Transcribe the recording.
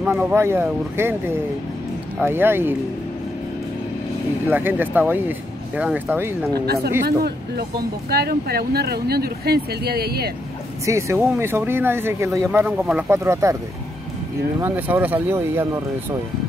Hermano vaya urgente allá y la gente estaba ahí, han estado ahí, la han A su visto. Hermano lo convocaron para una reunión de urgencia el día de ayer. Sí, según mi sobrina dice que lo llamaron como a las 4 de la tarde. Y mi hermano a esa hora salió y ya no regresó ya.